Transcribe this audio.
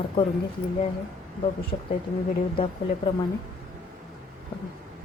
करून घेतलेली आहे. बघू शकताय तुम्ही व्हिडिओ दाखवल्याप्रमाणे.